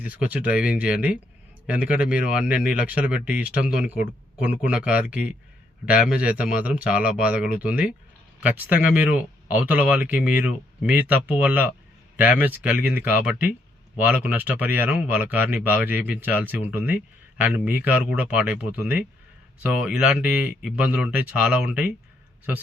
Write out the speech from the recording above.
తీసుకొచ్చి డ్రైవింగ్ చేయండి. ఎందుకంటే మీరు అన్ని అన్ని లక్షలు పెట్టి ఇష్టంతో కొనుక్కున్న కార్కి డ్యామేజ్ అయితే మాత్రం చాలా బాధ కలుగుతుంది. ఖచ్చితంగా మీరు అవతల వాళ్ళకి మీరు మీ తప్పు వల్ల డ్యామేజ్ కలిగింది కాబట్టి వాళ్ళకు నష్టపరిహారం, వాళ్ళ కార్ని బాగా చేయించాల్సి ఉంటుంది. And me car కూడా పాడైపోతుంది. సో ఇలాంటి ఇబ్బందులు ఉంటాయి, చాలా ఉంటాయి. సో.